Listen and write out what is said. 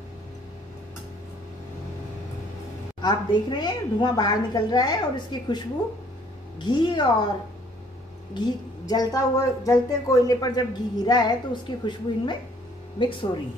आप देख रहे हैं धुआं बाहर निकल रहा है और इसकी खुशबू घी और घी जलता हुआ, जलते कोयले पर जब घी गिरा है तो उसकी खुशबू इनमें मिक्स हो रही है।